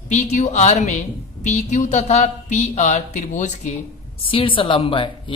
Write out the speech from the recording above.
PQR में PQ तथा PR त्रिभुज के शीर्ष लंब है।